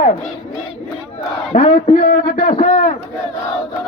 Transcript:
ভারতীয় আগ্রাসন।